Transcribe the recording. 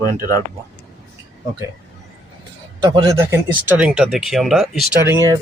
পয়েন্টে রাখবো। ওকে, তারপরে দেখেন স্টারিংটা দেখি আমরা। স্টারিংয়ের।